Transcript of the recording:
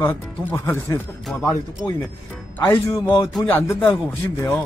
돈 벌어야 돼. 뭐 말이 또 꼬이네. 아이주 뭐 돈이 안 든다는 거 보시면 돼요.